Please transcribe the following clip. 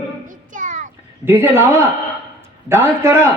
DJ लावा, dance करा.